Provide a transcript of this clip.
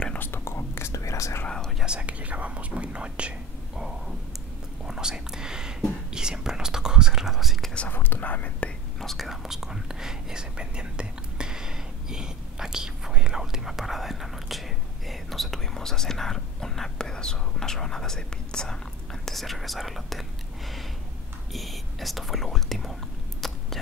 Nos tocó que estuviera cerrado, ya sea que llegábamos muy noche o no sé. Y siempre nos tocó cerrado, así que desafortunadamente nos quedamos con ese pendiente. Y aquí fue la última parada en la noche. Nos detuvimos a cenar una pedazo, unas rebanadas de pizza antes de regresar al hotel. Y esto fue lo último.